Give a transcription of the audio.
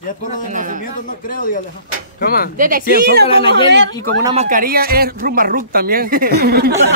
Ya por lo del nacimiento no creo, dígale. ¿Cómo? Desde aquí si enfoca la Nayeli y con una mascarilla es Rumba Ruc también.